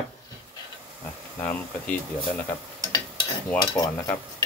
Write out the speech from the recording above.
น้ำกะทิเดือดแล้วนะครับ หัวก่อนนะครับ